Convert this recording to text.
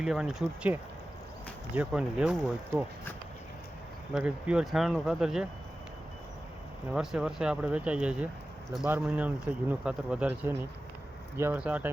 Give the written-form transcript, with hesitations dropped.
લેવાની છૂટ છે, જે કોઈને લેવું હોય તો. બાકી પ્યોર છાણનું ખાતર છે અને વર્ષે વર્ષે આપણે વેચાઈ જાય છે, એટલે 12 મહિનાનું છે જૂનું ખાતર, વધારે છે નહીં. ગયા વર્ષે આ ટાઈમ.